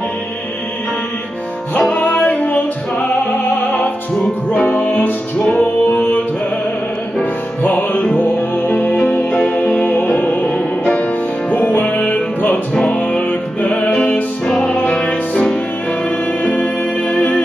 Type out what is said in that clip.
I won't have to cross Jordan alone. When the darkness I see.